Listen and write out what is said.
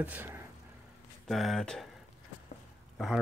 That the